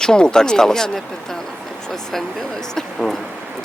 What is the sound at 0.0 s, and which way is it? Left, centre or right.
Speech, centre.